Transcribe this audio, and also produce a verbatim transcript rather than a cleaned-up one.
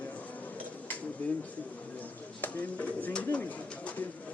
Bu benim benim zengine mi?